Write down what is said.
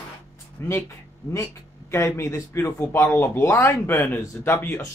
Nick gave me this beautiful bottle of Limeburners, a